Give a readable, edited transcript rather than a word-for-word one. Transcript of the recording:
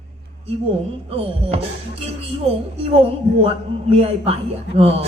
อีหวง โอ้โหจริงอีหวง อีหวงผัวเมียไอ้ไปอ่ะ อ๋อ